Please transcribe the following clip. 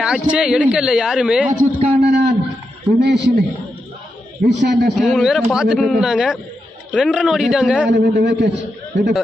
கேட்சே எடுக்கல யாருமே. 3 பேரை பார்த்துட்டு இருந்தாங்க. 2 ரன் ஓடிட்டாங்க.